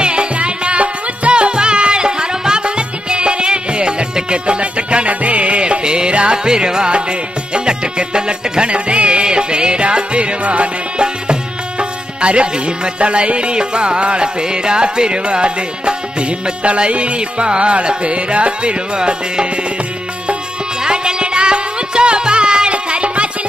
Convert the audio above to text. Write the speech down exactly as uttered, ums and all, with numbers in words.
लाडा ऊंचो बाल थारो बाप लटके रे। ए लटके तो लटकन दे फेरा फिरवा दे, लटके तो लटकन दे फेरा फिरवा दे। अरे भीम तलाई री पाल फेरा फिरवा दे, भीम तलाई री पाल फेरा फिरवा दे। लाडलड़ा ऊंचो बाल थारी मासी।